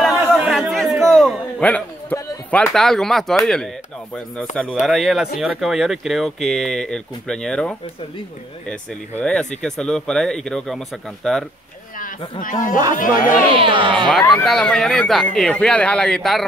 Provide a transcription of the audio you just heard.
Amigo Francisco. Bueno, falta algo más todavía, Eli. No, bueno, saludar ahí a la señora Caballero y creo que el cumpleañero es el hijo de ella. Es el hijo de ella, así que saludos para ella y creo que vamos a cantar. Vamos a cantar la mañanita. Y fui a dejar la guitarra.